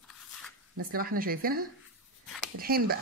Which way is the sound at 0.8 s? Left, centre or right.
Right.